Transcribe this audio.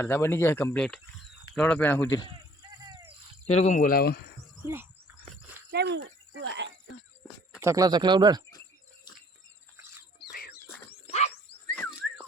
અડધા બની જાય કમ્પ્લીટ. લોડો પેણા સુધી એ લોકો બોલાવો. ચકલા ચકલા ઉડાડ.